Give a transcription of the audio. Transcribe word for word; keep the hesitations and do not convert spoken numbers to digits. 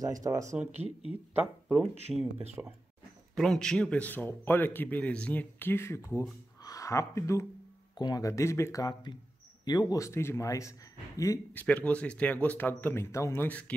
A instalação aqui e tá prontinho, pessoal. Prontinho, pessoal. Olha que belezinha que ficou. Rápido, com H D de backup. Eu gostei demais e espero que vocês tenham gostado também. Então não esqueça.